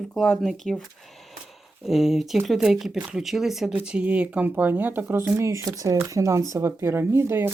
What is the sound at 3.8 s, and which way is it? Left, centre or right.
Speech, centre.